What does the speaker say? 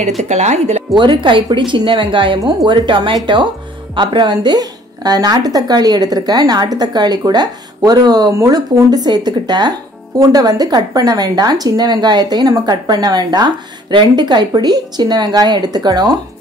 எடுத்துக்கலாம். இதில் ஒரு கைப்பிடி சின்ன வெங்காயமும் ஒரு டொமேட்டோ, அப்புறம் வந்து நாட்டு தக்காளி எடுத்திருக்கேன். நாட்டு தக்காளி கூட ஒரு முழு பூண்டு சேர்த்துக்கிட்டேன். பூண்டை வந்து கட் பண்ண வேண்டாம். சின்ன வெங்காயத்தையும் நம்ம கட் பண்ண வேண்டாம். 2 கைப்பிடி சின்ன வெங்காயம் எடுத்துக்கணும்.